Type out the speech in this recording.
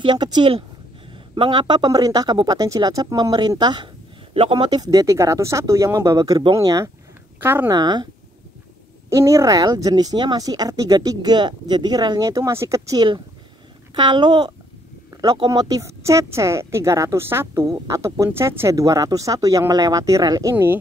Yang kecil. Mengapa pemerintah Kabupaten Cilacap memerintah lokomotif D301 yang membawa gerbongnya? Karena ini rel jenisnya masih R33, jadi relnya itu masih kecil. Kalau lokomotif CC 301 ataupun CC 201 yang melewati rel ini,